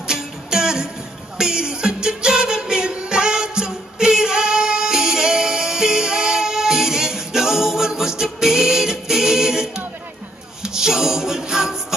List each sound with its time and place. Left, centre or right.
0.0 s music: centre